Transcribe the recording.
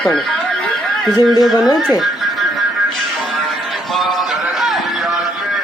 पण तुझे व्हिडिओ बनवायचे.